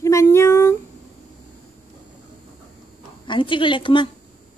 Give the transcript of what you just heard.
기림 안녕. 안 찍을래, 그만.